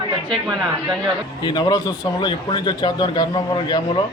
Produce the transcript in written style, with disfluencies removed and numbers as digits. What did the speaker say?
ప్రత్యేకమైన ధన్యవాదాలు. ఈ నవరాత్రోత్సవంలో ఎప్పటి నుంచో చేద్దామని కర్ణవరం గ్రామంలో.